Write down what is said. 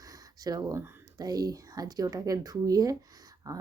সেরকম। তাই আজকে ওটাকে ধুয়ে।